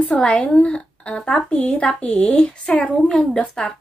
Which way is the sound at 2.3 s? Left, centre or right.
Left.